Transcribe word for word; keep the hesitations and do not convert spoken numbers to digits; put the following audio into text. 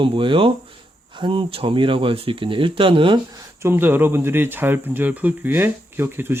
뭐예요? 한 점이라고 할 수 있겠네요. 일단은 좀 더 여러분들이 잘 문제를 풀기 위해 기억해 두시.